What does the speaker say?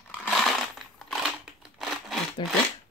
やってみて。